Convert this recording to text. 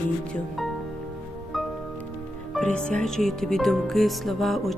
Присвячую тобі думки, слова.